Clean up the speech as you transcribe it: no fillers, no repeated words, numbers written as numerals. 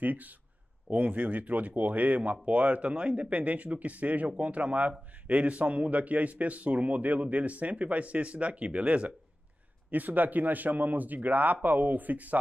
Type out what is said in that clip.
Fixo, ou um vitrô de correr, uma porta, não é independente do que seja o contramarco, ele só muda aqui a espessura, o modelo dele sempre vai ser esse daqui, beleza? Isso daqui nós chamamos de grapa ou